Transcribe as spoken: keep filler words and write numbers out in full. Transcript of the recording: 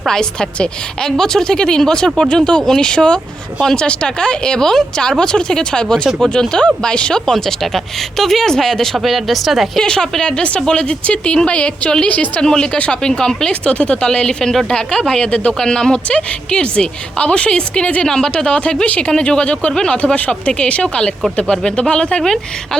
Price থাকছে। এক বছর থেকে তিন বছর পর্যন্ত উনিশশো পঞ্চাশ টাকা এবং চার বছর থেকে ছয় বছর পর্যন্ত বাইশশো পঞ্চাশ টাকা। তো ভিউয়ার্স, ভাইয়াদের শপের অ্যাড্রেসটা দেখে, শপের অ্যাড্রেসটা বলে দিচ্ছি, তিন বাই একচল্লিশ eastern Mallika shopping complex, চতুর্থ তলা, এলিফেন্ট রোড, ঢাকা। ভাইয়াদের দোকান নাম হচ্ছে কিডজি। অবশ্যই স্ক্রিনে যে নাম্বারটা দেওয়া থাকবে সেখানে যোগাযোগ করবেন অথবা শপ থেকে এসেও কালেক্ট করতে পারবেন। তো ভালো থাকবেন।